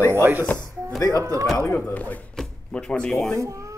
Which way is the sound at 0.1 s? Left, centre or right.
Right.